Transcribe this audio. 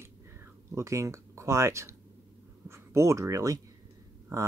Looking quite bored, really.